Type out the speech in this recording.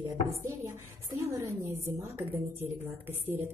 От безделья. Стояла ранняя зима, когда метели гладко стелят.